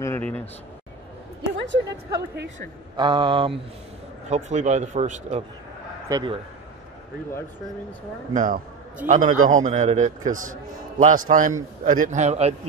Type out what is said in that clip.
Community News. Yeah, when's your next publication? Hopefully by the 1st of February. Are you live streaming this morning? No. I'm going to go home and edit it because last time I didn't have,